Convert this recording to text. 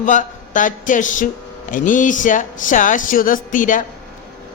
തച്ചഷു അനീശ ശാശ്വതസ്ഥിര.